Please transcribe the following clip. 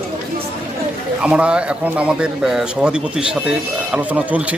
আমরা এখন আমাদের সভাধিপতির সাথে আলোচনা চলছে।